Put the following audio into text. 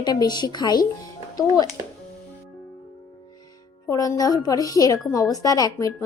এটা বেশি খাই। তো ফোড়ন দেওয়ার পরে এরকম অবস্থা, আর 1 মিনিট।